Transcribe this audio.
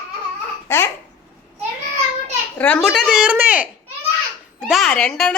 ഏ, റംബുട്ടാൻ തീർന്നേ. ഇതാ രണ്ടെണ്ണം.